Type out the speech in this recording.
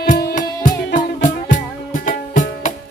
বান্ধায়।